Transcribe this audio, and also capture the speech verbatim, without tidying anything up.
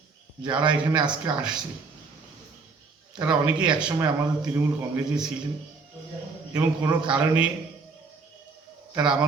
যারা এখানে আজকে আসছে, তারা অনেকেই একসময় আমাদের তৃণমূল কংগ্রেসে ছিলেন এবং কোনো কারণে তারা আমাদের।